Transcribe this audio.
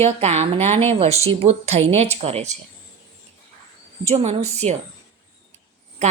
કામનાને વશીભૂત થઈને જ કરે છે. જો મનુષ્ય